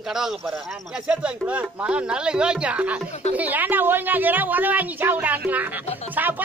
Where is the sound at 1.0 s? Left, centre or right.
Centre.